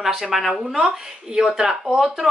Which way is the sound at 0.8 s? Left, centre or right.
Centre.